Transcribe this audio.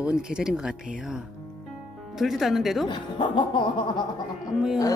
좋은 계절인 것 같아요. 들지도 않는데도? 어머야.